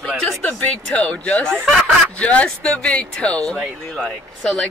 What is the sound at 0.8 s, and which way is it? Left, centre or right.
Speech, left.